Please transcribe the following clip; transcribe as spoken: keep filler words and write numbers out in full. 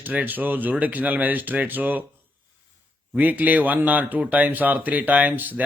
Magistrates, jurisdictional magistrates, weekly one or two times or three times. They.